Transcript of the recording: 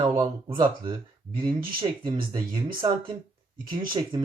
Olan uzaklığı birinci şeklimizde 20 santim, ikinci şeklimizde